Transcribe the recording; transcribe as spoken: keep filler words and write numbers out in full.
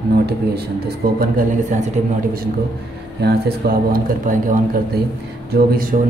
Notification. तो इसको open कर लेंगे सेंसिटिव नोटिफिकेशन को। यहाँ से इसको आप ऑन कर पाएंगे। ऑन करते ही जो भी शो।